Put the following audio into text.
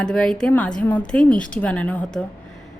আমাদের বাড়িতে মাঝে মধ্যেই মিষ্টি বানানো হতো।